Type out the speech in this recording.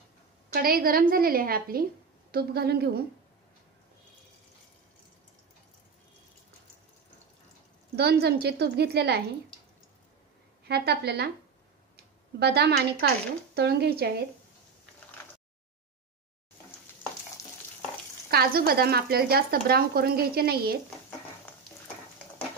कढई गरम झालेली आहे आपली, तूप घालून घेऊ. 2 चमचे तूप घेतलेलं आहे. ह्यात आपल्याला बदाम आणि काजू तळून घ्यायचे आहेत. काजू बदाम आपल्याला जास्त ब्राऊन करून घ्यायचे नाहीयेत.